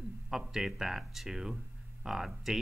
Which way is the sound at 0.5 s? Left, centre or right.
Centre.